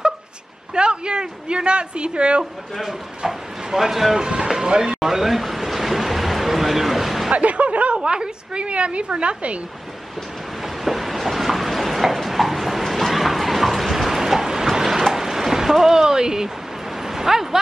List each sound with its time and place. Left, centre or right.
0.7 s a woman's voice: right
3.3 s speech: centre
4.1 s speech: right
5.0 s a sound: centre
7.3 s speech: right
8.0 s a woman's voice: right
10.6 s train: centre
15.1 s a sound: centre
17.0 s vehicle: centre